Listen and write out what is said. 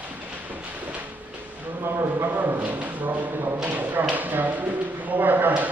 慢慢慢慢的，不知道干，后边干。